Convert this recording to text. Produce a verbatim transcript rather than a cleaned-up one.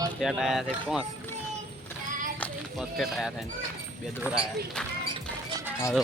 Fat આયા છે પાંચ પાંચ ફેટ આયા છે, બે દોરા આયા. હા.